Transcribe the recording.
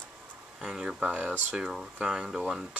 And your BIOS, we were going to want